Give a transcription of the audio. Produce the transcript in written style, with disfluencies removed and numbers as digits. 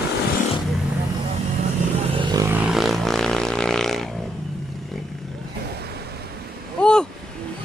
Oh!